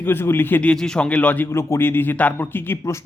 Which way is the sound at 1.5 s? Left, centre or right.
Left.